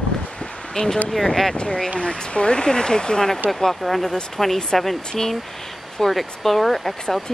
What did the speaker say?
Angel here at Terry Henricks Ford, going to take you on a quick walk around to this 2017 Ford Explorer XLT.